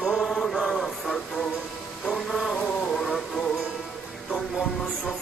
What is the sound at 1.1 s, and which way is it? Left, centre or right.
Music, centre.